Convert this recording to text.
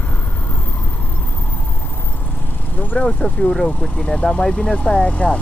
Nu vreau să fiu rău cu tine, dar mai bine stai acasă.